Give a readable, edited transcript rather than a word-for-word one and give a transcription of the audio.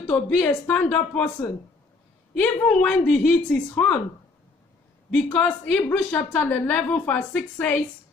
To be a stand-up person, even when the heat is on. Because Hebrews chapter 11 verse 6 says,